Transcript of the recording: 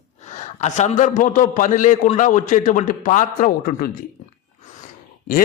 ఆ సందర్భంతో పని లేకుండా వచ్చేటువంటి పాత్ర ఒకటి ఉంటుంది.